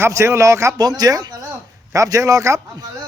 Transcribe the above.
ครับเสียงรอครับผมเสียง ครับเสียงรอครับ